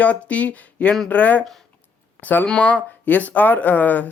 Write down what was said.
என்ற சல்மா, SR.